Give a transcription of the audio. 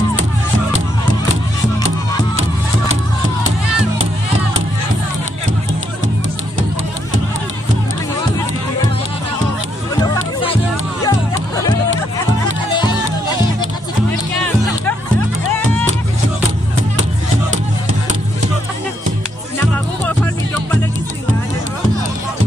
Nangakubo.